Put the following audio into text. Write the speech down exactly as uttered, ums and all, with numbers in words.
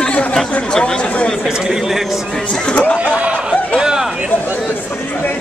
Skrillex.